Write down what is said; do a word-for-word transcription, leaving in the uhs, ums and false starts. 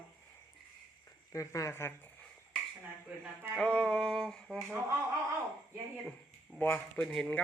เปิดมาครับ ขนาดเปิดหน้าต่าง โอ้ เอาเอาเอาเอาอย่าเฮ็ด บัวเพิ่นเห็นเงา